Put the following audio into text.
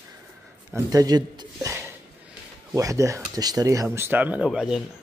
أن تجد وحدة تشتريها مستعملة وبعدين.